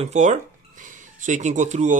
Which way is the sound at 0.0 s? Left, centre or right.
Right.